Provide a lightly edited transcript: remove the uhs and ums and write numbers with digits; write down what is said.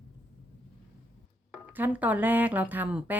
ขั้นตอนแรกเราทำแป้ง